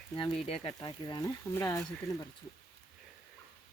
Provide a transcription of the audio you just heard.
ഞാൻ വീഡിയോ കട്ടാക്കിയതാണ്. നമ്മുടെ ആവശ്യത്തിന് പറിച്ചു.